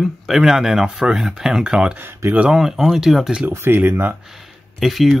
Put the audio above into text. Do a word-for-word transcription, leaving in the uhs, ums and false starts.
But every now and then I'll throw in a pound card because I, I do have this little feeling that if you